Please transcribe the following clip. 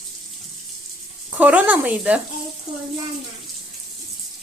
Korona mıydı? Korona.